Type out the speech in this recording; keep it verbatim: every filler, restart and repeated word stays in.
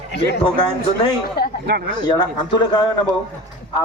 हे ठोकायचं नाही येडा. आणि तुला काय ना भाऊ?